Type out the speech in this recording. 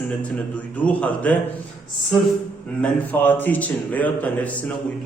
Sünnetini duyduğu halde sırf menfaati için veyahut da nefsine uyduğu.